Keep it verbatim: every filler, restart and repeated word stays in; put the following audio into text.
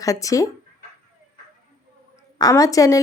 দেখাচ্ছি। আমার চ্যানেল।